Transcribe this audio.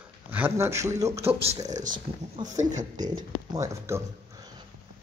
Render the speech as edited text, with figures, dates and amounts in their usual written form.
I hadn't actually looked upstairs. I think I did. Might have done.